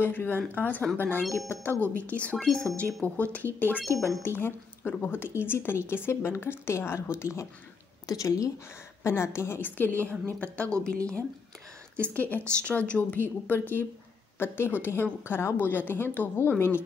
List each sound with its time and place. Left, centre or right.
0.0 s a woman's voice: left
8.1 s speech: left
9.0 s a woman's voice: left
16.5 s a woman's voice: left